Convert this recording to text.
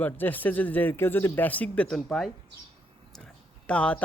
যে কেউ যদি বেসিক বেতন পায়।